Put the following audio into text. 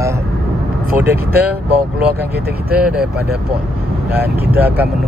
Folder kita, bawa keluarkan kereta kita daripada port dan kita akan menunggu.